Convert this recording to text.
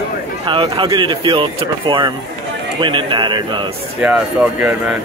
How good did it feel to perform when it mattered most? Yeah, it felt good, man.